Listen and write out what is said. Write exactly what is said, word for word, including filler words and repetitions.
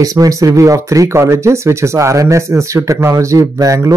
Placements review of three colleges, which is R N S Institute of Technology, Bangalore.